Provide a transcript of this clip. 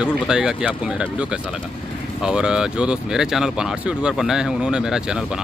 ज़रूर बताइएगा कि आपको मेरा वीडियो कैसा लगा। और जो दोस्त मेरे चैनल बनारसी यूट्यूबर पर नए हैं उन्होंने मेरा चैनल।